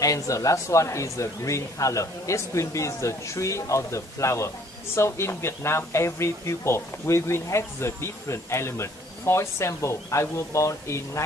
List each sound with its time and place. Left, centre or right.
0.0 s speech: left